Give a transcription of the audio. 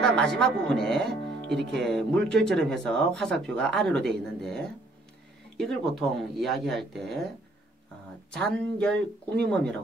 마지막 부분에 이렇게 물결처럼 해서 화살표가 아래로 되어 있는데 이걸 보통 이야기할 때 잔결 꾸밈음이라고.